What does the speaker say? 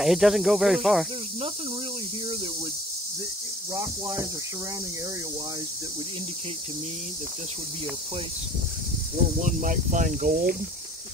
It doesn't go very far. There's nothing really here that would, rock-wise or surrounding area-wise, that would indicate to me that this would be a place where one might find gold.